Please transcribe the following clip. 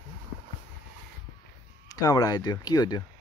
कहाँबाट आयो त्यो? के हो त्यो?